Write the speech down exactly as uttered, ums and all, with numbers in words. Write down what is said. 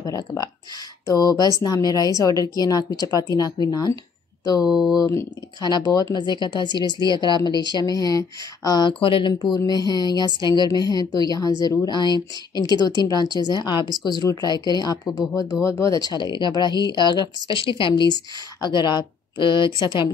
भरा कबाब। तो बस ना हमने राइस ऑर्डर किया, ना कोई चपाती, ना कोई नान। तो खाना बहुत मज़े का था सीरियसली। अगर आप मलेशिया में हैं, कुआलालंपुर में हैं या सिलंगर में हैं तो यहाँ ज़रूर आएँ। इनके दो तीन ब्रांचेज़ हैं, आप इसको ज़रूर ट्राई करें, आपको बहुत बहुत बहुत अच्छा लगेगा। बड़ा ही, अगर स्पेशली फैमिलीज़, अगर आप के साथ फैमिली।